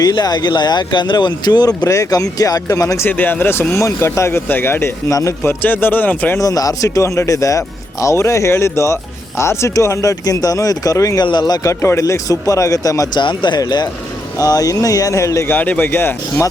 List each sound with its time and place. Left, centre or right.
0.0 s speech: left
3.0 s speech: left
3.8 s speech: left
6.4 s speech: left
11.2 s speech: left
11.7 s speech: left
13.1 s speech: left
14.3 s speech: left
15.4 s speech: left